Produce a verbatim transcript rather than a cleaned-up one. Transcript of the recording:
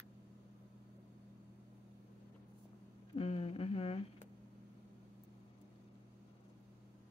Mm-hmm.